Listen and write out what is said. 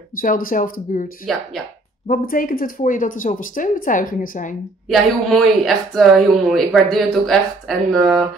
Dus wel dezelfde buurt? Ja, ja. Wat betekent het voor je dat er zoveel steunbetuigingen zijn? Ja, heel mooi. Echt heel mooi. Ik waardeer het ook echt. En